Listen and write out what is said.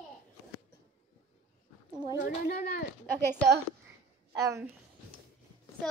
No. Okay, so.